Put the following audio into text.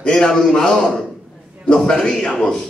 Era abrumador, nos perdíamos.